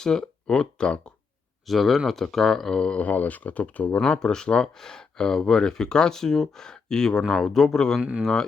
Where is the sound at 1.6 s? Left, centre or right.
Centre.